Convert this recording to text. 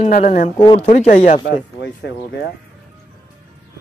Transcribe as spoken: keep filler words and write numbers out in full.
हमको वोट थोड़ी चाहिए आपसे। बस वैसे हो गया।